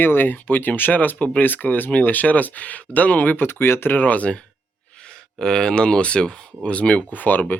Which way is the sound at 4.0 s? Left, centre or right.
Left.